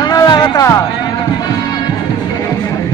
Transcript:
लागता।